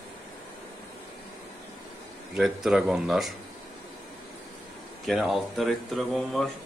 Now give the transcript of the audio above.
Red Dragonlar. Gene altta Red Dragon var.